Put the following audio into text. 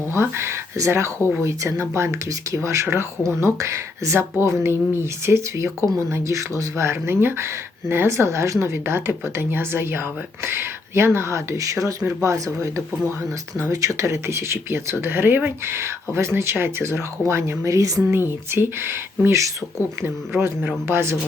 Зараховується на банківський ваш рахунок за повний місяць, в якому надійшло звернення, незалежно від дати подання заяви. Я нагадую, що розмір базової допомоги у нас становить 4500 гривень, визначається з урахуванням різниці між сукупним розміром базової